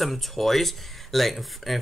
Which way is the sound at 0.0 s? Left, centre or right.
Centre.